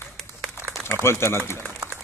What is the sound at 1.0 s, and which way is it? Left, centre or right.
Speech, left.